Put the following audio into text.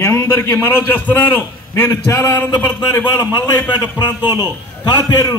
అందరికీ మనవి చేస్తున్నాను. నేను చాలా ఆనందపడుతున్నాను. ఇవాళ మల్లయ్యపేట ప్రాంతంలో కాతేరు